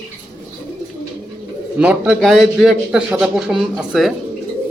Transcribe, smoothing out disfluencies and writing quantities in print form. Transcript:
নটটার গায়ে দু একটা সাদা পশম আছে।